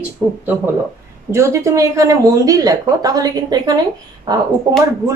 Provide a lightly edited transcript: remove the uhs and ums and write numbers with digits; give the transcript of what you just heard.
উক্ত হলো। যদি তুমি এখানে মন্দির লেখো তাহলে কিন্তু এখানে উপমার ভুল।